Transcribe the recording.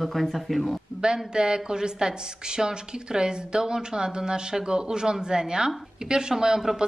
Do końca filmu. Będę korzystać z książki, która jest dołączona do naszego urządzenia. I pierwszą moją propozycją